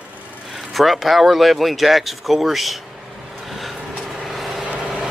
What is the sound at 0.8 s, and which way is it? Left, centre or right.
Speech, centre.